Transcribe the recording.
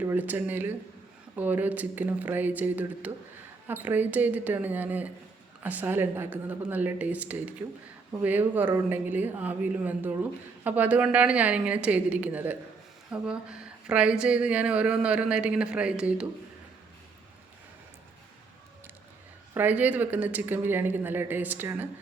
വെളിച്ചെണ്ണയിൽ ഓരോ ചിക്കനും ഫ്രൈ ചെയ്തെടുത്തു. ആ ഫ്രൈ ചെയ്തിട്ടാണ് ഞാൻ മസാല ഉണ്ടാക്കുന്നത്. അപ്പോൾ നല്ല ടേസ്റ്റ് ആയിരിക്കും. അപ്പോൾ വേവ് കുറവുണ്ടെങ്കിൽ ആവിയിലും വെന്തോളും. അപ്പോൾ അതുകൊണ്ടാണ് ഞാനിങ്ങനെ ചെയ്തിരിക്കുന്നത്. അപ്പോൾ ഫ്രൈ ചെയ്ത് ഞാൻ ഓരോന്നോരോന്നായിട്ട് ഇങ്ങനെ ഫ്രൈ ചെയ്തു. ഫ്രൈ ചെയ്ത് വെക്കുന്ന ചിക്കൻ ബിരിയാണിക്ക് നല്ല ടേസ്റ്റാണ്.